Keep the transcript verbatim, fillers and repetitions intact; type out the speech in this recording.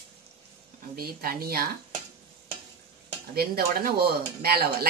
அப்படி தனியாக வெந்த உடனே ஓ மேலே.